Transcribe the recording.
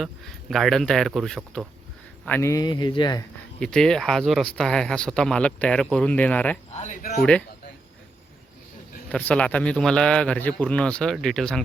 Garden तयार करू शकतो. आणि हे जे आहे, इथे हा जो रस्ता आहे, हा स्वतः मालक तयार करून देणार आहे पुढे. तर चला, आता मी तुम्हाला घरचे पूर्ण असं डिटेल सांगतो.